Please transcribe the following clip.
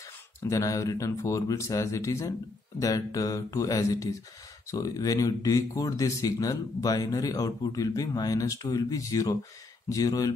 Then I have written 4 bits as it is and that 2 as it is. So when you decode this signal, binary output will be -2 will be 0, 0 will